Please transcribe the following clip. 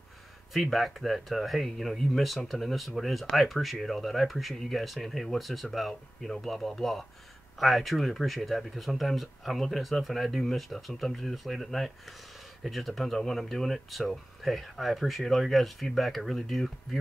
feedback that, hey, you know, you missed something and this is what it is. I appreciate all that. I appreciate you guys saying, hey, what's this about? You know, blah, blah, blah. I truly appreciate that because sometimes I'm looking at stuff and I do miss stuff. Sometimes I do this late at night. It just depends on when I'm doing it. So, hey, I appreciate all your guys' feedback. I really do.